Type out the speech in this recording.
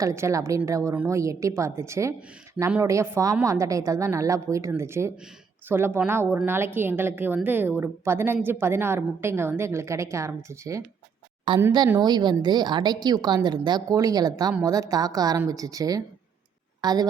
கழிச்சல் அப்படின்ற ஒரு நோய் எட்டி பார்த்துச்சு. நம்மளுடைய ஃபார்மும் அந்த டயத்தில் தான் நல்லா போயிட்டு இருந்துச்சு. சொல்லப்போனால் ஒரு நாளைக்கு எங்களுக்கு வந்து ஒரு 15-16 முட்டைங்க வந்து எங்களுக்கு கிடைக்க ஆரம்பிச்சிச்சு. அந்த நோய் வந்து அடக்கி உட்காந்துருந்த கோழிங்களை தான் மொதல் தாக்க ஆரம்பிச்சிச்சு. அது.